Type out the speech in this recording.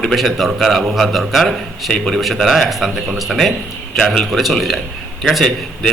পরিবেশের দরকার, আবহাওয়ার দরকার, সেই পরিবেশে তারা এক স্থান থেকে অন্য স্থানে ট্রাভেল করে চলে যায়, ঠিক আছে। They